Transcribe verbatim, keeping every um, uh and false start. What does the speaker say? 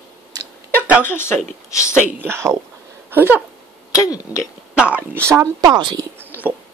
一九七四年四月一號，啟德經營大嶼山巴士服。